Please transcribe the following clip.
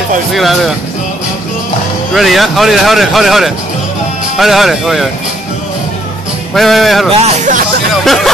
Look at that, look at that. Ready, yeah? Hold it, hold it, hold it, hold it. Hold it, hold it. Wait, wait. Wait, wait, wait, hold on.